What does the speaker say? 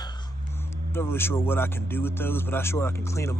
Not really sure what I can do with those, but I'm sure I can clean them